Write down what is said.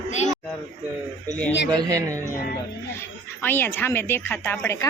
પેલી એંગલ છે ને એની અંદર. અહીંયા જ સામે દેખાતા આપણે કા.